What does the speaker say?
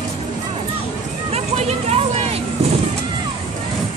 Look where you're going!